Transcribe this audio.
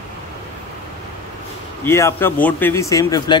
ये आपका बोर्ड पे भी सेम रिफ्लेक्ट।